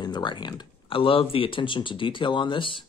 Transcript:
In the right hand. I love the attention to detail on this.